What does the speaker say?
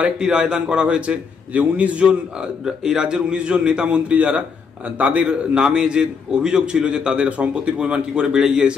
আরেকটি রায়দান করা হয়েছে যে 19 জন, এই রাজ্যের 19 জন নেতা মন্ত্রী যারা, তাদের নামে যে অভিযোগ ছিল যে তাদের সম্পত্তির পরিমাণ কি করে বেড়ে গিয়েছে।